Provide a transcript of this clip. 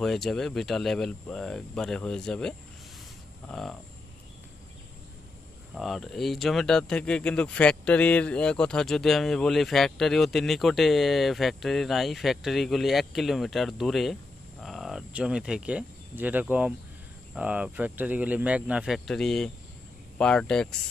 হয়ে যাবে, beta level একবারে হয়ে যাবে। আর এই জমিটা থেকে কিন্তু ফ্যাক্টরির কথা যদি আমি বলি, ফ্যাক্টরি অতি নিকটে ফ্যাক্টরি নাই, ফ্যাক্টরিগুলি 1 কিলোমিটার দূরে আর জমি থেকে। যেরকম ফ্যাক্টরিগুলি ম্যাগনা ফ্যাক্টরি, পারটেক্স।